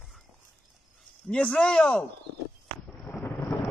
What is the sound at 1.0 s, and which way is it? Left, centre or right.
Speech, centre.